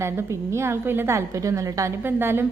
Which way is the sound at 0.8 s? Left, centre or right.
Right.